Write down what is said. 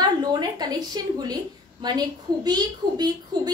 লোনের কালেকশনগুলি মানে খুবই খুবই খুবই।